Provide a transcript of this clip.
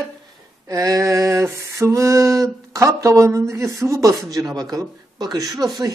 Sıvı kap tabanındaki sıvı basıncına bakalım. Bakın şurası.